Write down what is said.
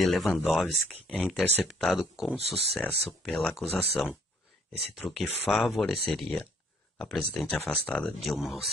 Lewandowski é interceptado com sucesso pela acusação. Esse truque favoreceria a presidente afastada Dilma Rousseff.